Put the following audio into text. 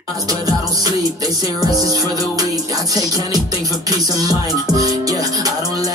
But I don't sleep. They say rest is for the weak. I take anything for peace of mind. Yeah, I don't let.